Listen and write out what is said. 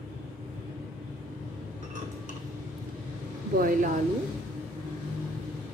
Boil aloo.